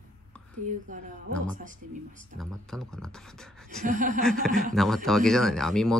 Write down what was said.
っていう柄を刺してみました。なまったのかなと思った。なまったわけじゃないね。編み物。